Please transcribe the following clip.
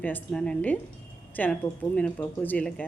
వేస్తున్నానండి. శనగపప్పు, మినపప్పు, జీలకర్ర.